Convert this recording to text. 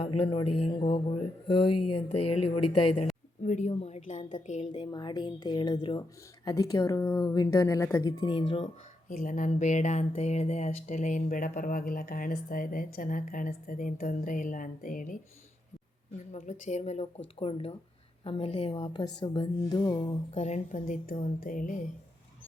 ಮಗಳು ನೋಡಿ ಹೆಂಗೆ ಹೋಗು ಹೋಯ್ ಅಂತ ಹೇಳಿ ಹೊಡಿತಾ ಇದ್ದಾಳೆ. ವಿಡಿಯೋ ಮಾಡಲಾ ಅಂತ ಕೇಳಿದೆ, ಮಾಡಿ ಅಂತ ಹೇಳಿದ್ರು. ಅದಕ್ಕೆ ಅವರು ವಿಂಡೋನೆಲ್ಲ ತೆಗಿತೀನಿ ಅಂದರು. ಇಲ್ಲ, ನಾನು ಬೇಡ ಅಂತ ಹೇಳಿದೆ. ಅಷ್ಟೆಲ್ಲ ಏನು ಬೇಡ, ಪರವಾಗಿಲ್ಲ, ಕಾಣಿಸ್ತಾ ಇದೆ, ಚೆನ್ನಾಗಿ ಕಾಣಿಸ್ತಾ ಇದೆ, ಏನು ತೊಂದರೆ ಇಲ್ಲ ಅಂತ ಹೇಳಿ. ನನ್ನ ಮಗಳು ಚೇರ್ ಮೇಲೆ ಹೋಗಿ ಕೂತ್ಕೊಂಡ್ಳು. ಆಮೇಲೆ ವಾಪಸ್ಸು ಬಂದು ಕರೆಂಟ್ ಬಂದಿತ್ತು ಅಂತ ಹೇಳಿ.